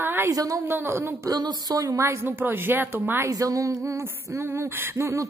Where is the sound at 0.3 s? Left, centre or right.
Right.